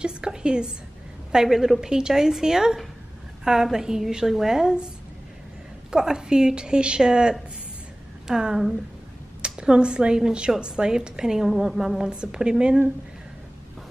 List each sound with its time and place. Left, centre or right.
0.0 s a sound: centre
1.3 s a woman's voice: centre
5.9 s a woman's voice: centre
12.1 s a woman's voice: centre